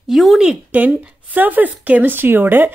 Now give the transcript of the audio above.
Unit 10 surface கெமிஸ்ட்ரியோட.